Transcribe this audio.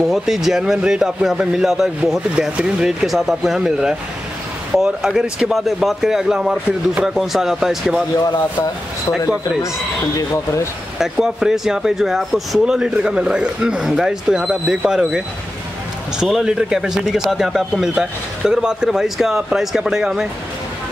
बहुत ही genuine rate आपको यहाँ पे मिल जाता है, बहुत ही बेहतरीन रेट के साथ आपको यहाँ मिल रहा है। और अगर इसके बाद बात करें अगला हमारा फिर दूसरा कौन सा आ जाता है इसके बाद? ये वाला आता है aqua fresh. हाँ जी, aqua fresh. Aqua fresh यहाँ पे जो है आपको 16 लीटर का मिल रहा है गाइस। तो यहाँ पे आप देख पा रहे होगे 16 लीटर कैपेसिटी के साथ यहाँ पे आपको मिलता है। तो अगर बात करें भाई इसका प्राइस क्या पड़ेगा हमें?